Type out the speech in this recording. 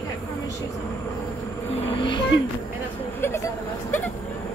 Got Carmen's shoes on. And that's when he came and saw the most.